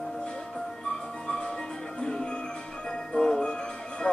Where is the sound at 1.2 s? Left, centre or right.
Centre.